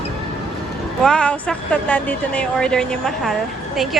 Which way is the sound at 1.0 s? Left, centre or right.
Centre.